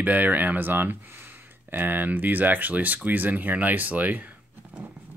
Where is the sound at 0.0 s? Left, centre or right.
Right.